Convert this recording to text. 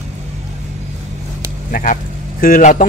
นะครับคือเราต้อง